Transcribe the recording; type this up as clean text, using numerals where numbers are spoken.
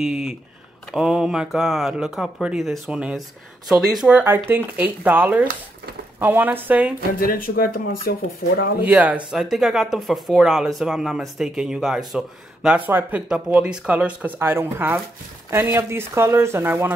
Oh my God, look how pretty this one is. So these were, I think, $8, I want to say. And didn't you get them on sale for $4? Yes, I think I got them for $4 if I'm not mistaken, you guys. So that's why I picked up all these colors, because I don't have any of these colors and I want to